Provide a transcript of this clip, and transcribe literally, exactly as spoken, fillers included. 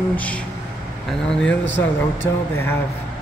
And on the other side of the hotel, they have